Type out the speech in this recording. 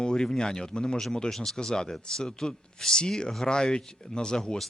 Рівняння. От ми не можемо точно сказати. Це тут всі грають на загострення.